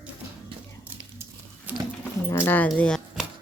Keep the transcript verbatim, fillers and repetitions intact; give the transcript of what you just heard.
என்னடா அது?